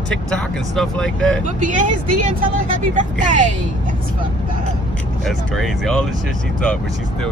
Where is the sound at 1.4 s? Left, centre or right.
Right.